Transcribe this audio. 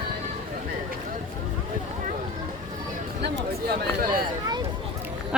Nem.